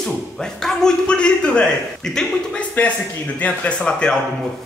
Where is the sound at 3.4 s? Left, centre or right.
Left.